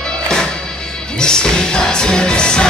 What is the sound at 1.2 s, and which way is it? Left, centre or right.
Music, centre.